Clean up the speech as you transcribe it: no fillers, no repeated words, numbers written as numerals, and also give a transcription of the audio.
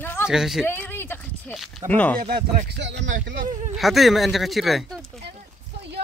Jaka chit. No. Hati ma en jaka chit re.